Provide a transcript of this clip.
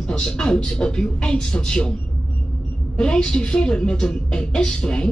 Pas uit op uw eindstation. Reist u verder met een NS-trein?